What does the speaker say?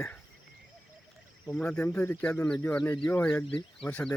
હમણાં તેમ થાય ક્યાં ને ગયો અને ગયો હોય એક દી વરસાદ.